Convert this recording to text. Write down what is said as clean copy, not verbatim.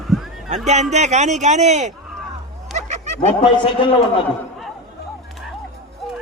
అంతే అంతే, కానీ కానీ. 30 సెకండ్లు ఉన్నది.